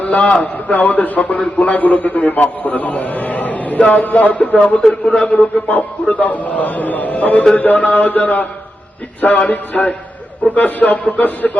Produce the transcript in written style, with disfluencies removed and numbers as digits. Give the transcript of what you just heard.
আল্লাহ, তুমি আমাদের সকলের গুনাহগুলোকে তুমি মাফ করে দাও। ইয়া আল্লাহ, তুমি আমাদের গুনাহগুলোকে মাফ করে দাও। আমাদের জানা অজানা, ইচ্ছা অনিচ্ছায়, প্রকাশ্যে অপ্রকাশ্যে।